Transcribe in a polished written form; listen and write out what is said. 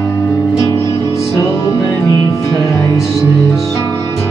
So many faces.